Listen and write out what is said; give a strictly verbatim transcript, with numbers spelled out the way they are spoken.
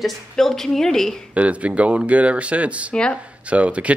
Just build community. And it's been going good ever since. Yep. So the kitchen.